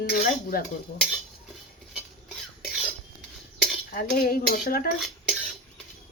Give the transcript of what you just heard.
নোড়ায় গুঁড়া করব। আগে এই মশলাটা।